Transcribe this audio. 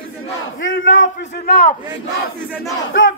Enough is enough. Enough is enough. Don't